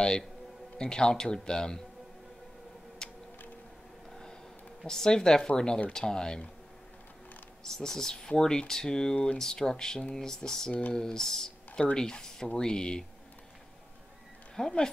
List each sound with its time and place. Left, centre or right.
0.7 s speech: centre
3.0 s a sound: centre
4.8 s speech: centre
7.6 s speech: centre
9.1 s speech: left
9.4 s speech: centre
10.7 s speech: left
11.0 s speech: centre
14.5 s speech: centre